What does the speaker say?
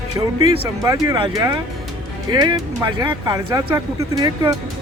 शेवटी संभाजी राजा हे माझ्या काळजाचा कुठेतरी एक.